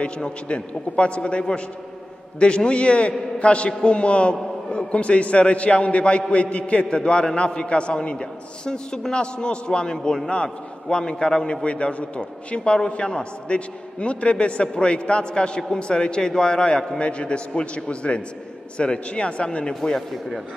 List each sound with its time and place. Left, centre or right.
0.0 s a man's voice: left
11.6 s a man's voice: left
19.7 s a man's voice: centre
20.1 s a man's voice: centre